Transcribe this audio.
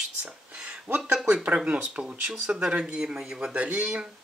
Вот такой прогноз получился, дорогие мои водолеи.